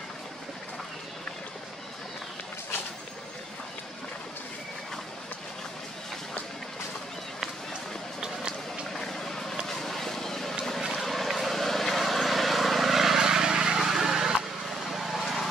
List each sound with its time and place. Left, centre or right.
8.9 s vehicle: centre
13.2 s vehicle: right
13.7 s a sound: centre
14.9 s vehicle: centre